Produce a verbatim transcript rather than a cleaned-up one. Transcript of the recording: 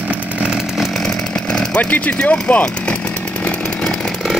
Vagy kicsit jobban?